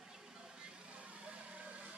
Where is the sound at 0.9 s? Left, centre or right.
Right.